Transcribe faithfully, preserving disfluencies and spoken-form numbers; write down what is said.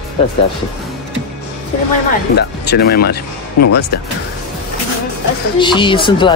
Astea ar fi. Cele mai mari. Da, cele mai mari. Nu, astea. Și sunt la